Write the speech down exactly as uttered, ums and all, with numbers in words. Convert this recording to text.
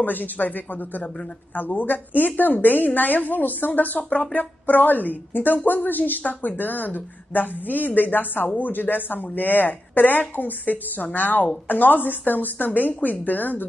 Como a gente vai ver com a doutora Bruna Pitaluga, e também na evolução da sua própria prole. Então, quando a gente está cuidando da vida e da saúde dessa mulher pré-concepcional, nós estamos também cuidando